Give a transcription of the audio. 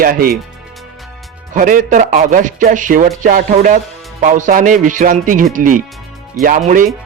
आहे. खरे तर ऑगस्टच्या शेवटच्या आठवड्यात पावसाने विश्रांती घेतली. यामुळे.